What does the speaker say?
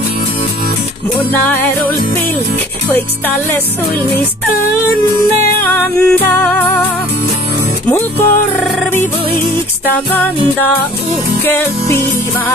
Mu naerul pilk võiks talle sulnist õnne anda. Mu korvi võiks ta kanda uhkelt piima.